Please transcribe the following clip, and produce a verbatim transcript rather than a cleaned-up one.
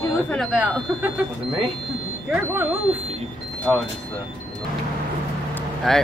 You oofing about? Was it me? You're going oof. Oh, just the. All right.